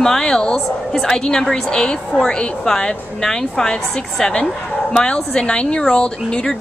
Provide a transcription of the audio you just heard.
Miles. His ID number is A4859567. Miles is a 9-year-old neutered